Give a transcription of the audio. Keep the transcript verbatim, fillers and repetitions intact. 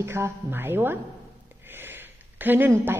Major, können bei